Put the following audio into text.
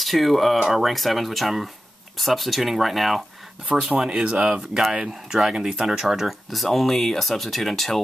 Two are rank 7s, which I'm substituting right now. The first one is of Gaia Dragon, the Thundercharger. This is only a substitute until